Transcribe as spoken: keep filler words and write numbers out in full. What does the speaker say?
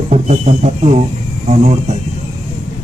ಕೊಡ್ತಕ್ಕಂಥದ್ದು ನಾವು ನೋಡ್ತಾ ಇದ್ದೀವಿ.